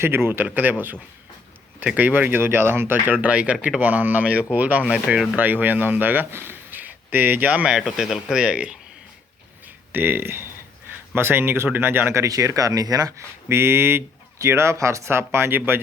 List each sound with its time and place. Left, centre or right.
0.0 s speech: right; by 5.2 s centre
5.4 s a man's voice: right
7.6 s speech: centre
9.9 s speech: right
12.2 s speech: right
13.5 s speech: right